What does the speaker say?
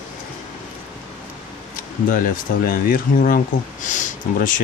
Далее вставляем верхнюю рамку. Обращаем.